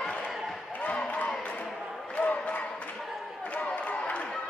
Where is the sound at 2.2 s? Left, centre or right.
Left.